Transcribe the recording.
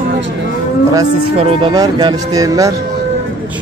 Rossiyskiy порода lar, galishterlar.